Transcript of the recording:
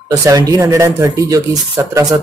तो 1730 जो कि 1730।